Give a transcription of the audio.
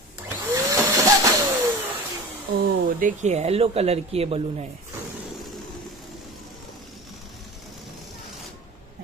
ओ देखिए yellow colour की ये बलून है।